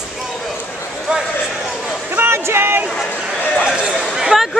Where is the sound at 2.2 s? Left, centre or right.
Right.